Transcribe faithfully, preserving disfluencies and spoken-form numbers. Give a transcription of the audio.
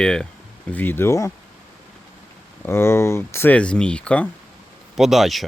Відео. Е, Це змійка. Подача.